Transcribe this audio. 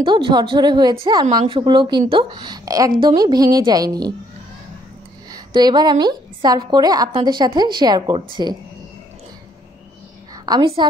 ঝরঝরে হয়েছে আর মাংসগুলোও কিন্তু একদমই ভেঙে যায়নি। তো এবার আমি সার্ভ করে আপনাদের সাথে শেয়ার করছি। আমি সার্ভ